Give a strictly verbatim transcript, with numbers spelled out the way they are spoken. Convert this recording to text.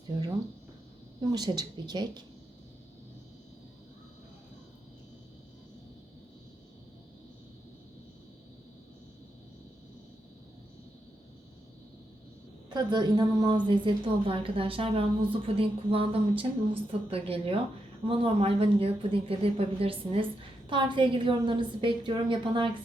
İstiyorum. Yumuşacık bir kek. Tadı inanılmaz lezzetli oldu arkadaşlar. Ben muzlu puding kullandığım için muz tadı da geliyor. Ama normal vanilyalı pudingle de yapabilirsiniz. Tarifle ilgili yorumlarınızı bekliyorum. Yapan herkese